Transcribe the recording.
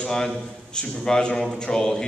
Line supervisor on patrol. He